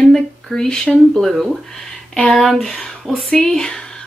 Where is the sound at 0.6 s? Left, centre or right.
Centre.